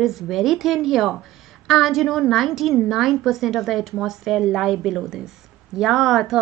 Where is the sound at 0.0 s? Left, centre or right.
Centre.